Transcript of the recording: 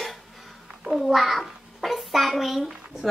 Wow, what a sad wing. So